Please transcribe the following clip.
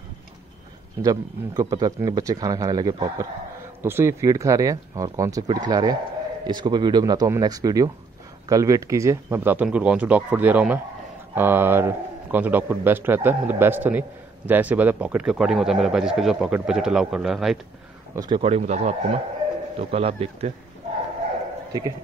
जब उनको पता लगता है कि बच्चे खाना खाने लगे प्रॉपर। दोस्तों ये फीड खा रहे हैं और कौन से फीड खिला रहे हैं इसके ऊपर वीडियो बनाता हूँ मैं नेक्स्ट वीडियो। कल वेट कीजिए, मैं बताता हूँ उनको कौन सा डॉग फूड दे रहा हूँ मैं और कौन सा dog food best रहता है। मतलब बेस्ट तो नहीं, जाहिर सी बात है पॉकेट के अकॉर्डिंग होता है मेरे भाई, जिसके जो pocket budget allow कर रहा है, राइट, उसके अकॉर्डिंग बताता हूँ आपको मैं। तो कल आप देखते हैं, ठीक है।